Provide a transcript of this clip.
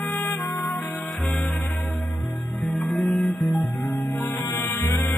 (no speech)